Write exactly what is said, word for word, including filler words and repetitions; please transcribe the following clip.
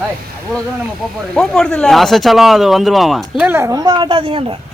அவ்வளோ தூரம் நம்ம போக போகிறது. போக போகிறது இல்லை. அசைச்சாலும் அது வந்துருவான் அவன். இல்லை இல்லை, ரொம்ப ஆட்டாதீங்கன்ற.